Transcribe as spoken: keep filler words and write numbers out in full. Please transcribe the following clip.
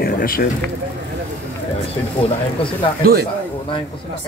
Unahin ko sila. Do it. Unahin ko sila.